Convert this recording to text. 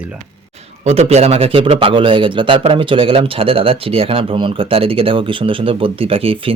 ও তো পেয়ারা মাখা খেয়ে পুরো পাগল হয়ে গেছিলো। তারপর আমি চলে গেলাম ছাদে দাদার চিড়িয়াখানা ভ্রমণ করতে। আর এদিকে দেখো কি সুন্দর সুন্দর বদ্যি পাখি, ফিঞ্চ।